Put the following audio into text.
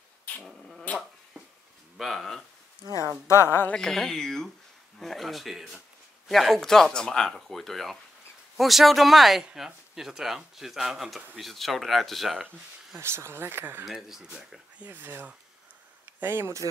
Ba. Ja, ba, lekker hè? Eeuw. Ja, scheren. Kijk, Ja, ook dat. Het is allemaal aangegroeid door jou. Hoezo door mij? Ja, je zit eraan. Je zit zo eruit te zuigen. Dat is toch lekker? Nee, dat is niet lekker. Jawel. Nee, je moet weer.